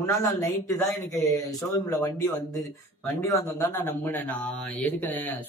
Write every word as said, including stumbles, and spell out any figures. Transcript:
முன்னாள் நாள் நைட்டு தான் எனக்கு ஷோரூம்ல வண்டி வந்து வண்டி வந்தோம் தான் நான் நம்பினேன், நான் எடுக்கிறேன்.